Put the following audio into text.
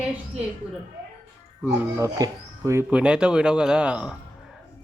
Taste లేదు కూర. Okay, పోయినైతే పోయినావు కదా.